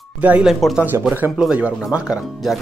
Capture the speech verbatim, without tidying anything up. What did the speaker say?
De ahí la importancia, por ejemplo, de llevar una máscara, ya que